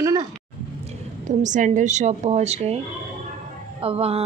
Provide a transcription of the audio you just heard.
तो हम sandal shop पहुंच गए। अब वहाँ।